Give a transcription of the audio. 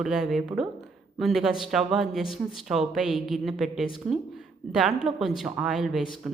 వేపుడు ముందుగా stove on చేసుకుని స్టవ్ పై గిన్నె పెట్టేసుకుని దాంట్లో కొంచెం ఆయిల్ వేసుకుని.